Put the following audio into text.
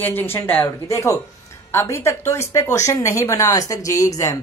N junction diode की। देखो अभी तक तो इस पे क्वेश्चन नहीं बना आज तक जेई एग्जाम।